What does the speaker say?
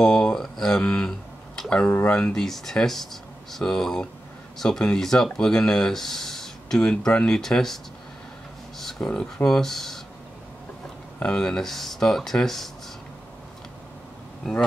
I run these tests. So let's open these up. We're gonna do a brand new test. Scroll across, and we're gonna start test.